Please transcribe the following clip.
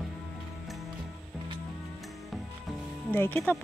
Nah, iki to.